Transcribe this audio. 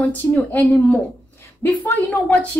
Continue anymore. Before you know what she